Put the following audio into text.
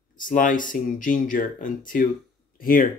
Slicing ginger until here.